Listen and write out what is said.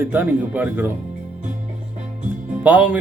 தான் இங்கு பார்க்கிறோம். பாவம்.